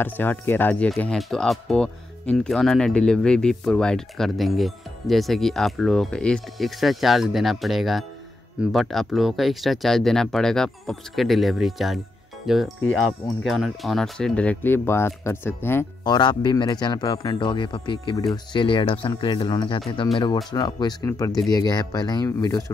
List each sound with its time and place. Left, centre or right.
0.0 s speech: centre